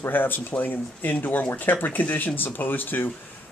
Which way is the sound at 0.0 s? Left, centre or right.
Left.